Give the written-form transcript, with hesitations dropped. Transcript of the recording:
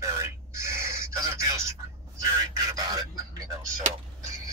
Doesn't feel very good about it, you know, so.